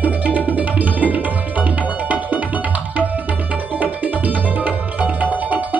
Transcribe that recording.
(no speech)